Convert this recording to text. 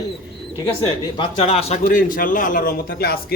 ঠিক আছে, বাচ্চারা আশা করি ইনশাল্লাহ আল্লাহর রহমত থাকলে আজকে।